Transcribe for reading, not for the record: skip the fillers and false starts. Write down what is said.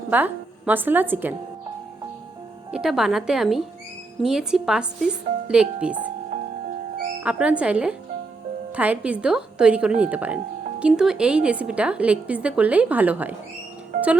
বা মশলা চিকেন। এটা বানাতে আমি নিয়েছি 5 piece leg piece. আপনারা চাইলে থাইয়ের পিস দিয়েও তৈরি করে নিতে পারেন, কিন্তু এই রেসিপিটা লেগ পিস দিয়ে করলেই ভালো হয়। চলুন।